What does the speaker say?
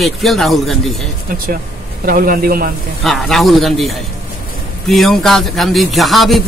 Actual Rahul Gandhi है। अच्छा, राहुल गांधी को मानते हैं। हाँ, राहुल गांधी है। प्रियंका गांधी जहाँ भी।